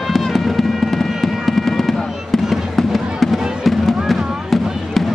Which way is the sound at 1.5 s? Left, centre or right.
Centre.